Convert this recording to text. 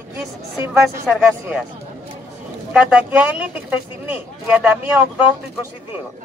Σύμβασης Εργασίας. Καταγγέλει τη χθεσινή 31 Οκτώβρη 22.